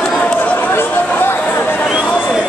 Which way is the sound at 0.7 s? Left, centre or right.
Left.